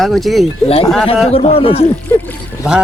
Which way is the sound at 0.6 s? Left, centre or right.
Left.